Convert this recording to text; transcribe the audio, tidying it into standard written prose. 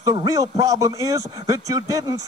The real problem is that you didn't.